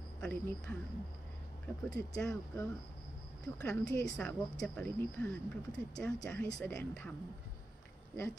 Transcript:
ปรินิพพาน พระพุทธเจ้าก็ ทุกครั้งที่สาวกจะปรินิพพาน พระพุทธเจ้าจะให้แสดงธรรม แล้ว